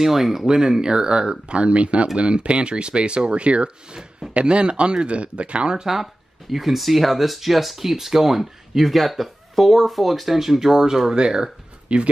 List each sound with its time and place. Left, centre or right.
0.0 s speech: centre
0.5 s speech: right
6.5 s speech: centre
11.1 s speech: right
11.9 s speech: right